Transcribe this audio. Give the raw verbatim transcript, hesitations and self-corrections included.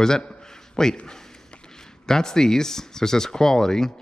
Is that, wait, that's these. So it says quality.